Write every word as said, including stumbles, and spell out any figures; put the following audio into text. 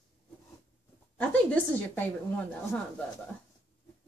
I think this is your favorite one, though, huh, Bubba?